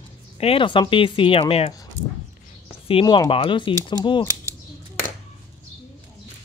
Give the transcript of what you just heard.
เอ๊ะดอกสำปีสีอย่างแม่ สีม่วงบ่หรือสีชมพู